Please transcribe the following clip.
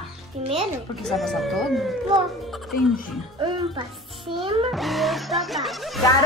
Primeiro? Porque você vai passar todo? Vou. Entendi. Um pra cima e outro pra baixo.